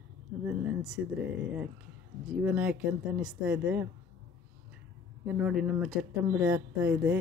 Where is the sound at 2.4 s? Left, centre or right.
Centre.